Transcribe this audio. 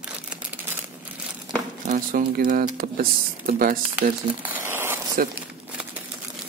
Langsung kita tebas dari sini. Set.